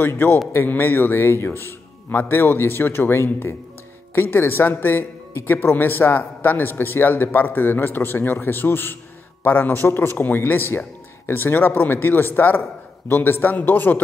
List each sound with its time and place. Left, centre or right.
0.0 s speech: left